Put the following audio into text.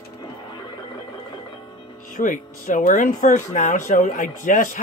Sweet. So we're in first now, so I just